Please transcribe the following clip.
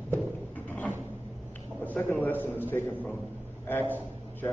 Our second lesson is taken from Acts chapter